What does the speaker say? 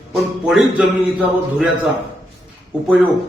पण पडीत जमिनीचा व धुऱ्याचा उपयोग.